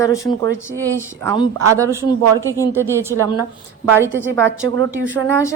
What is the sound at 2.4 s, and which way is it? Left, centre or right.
Speech, centre.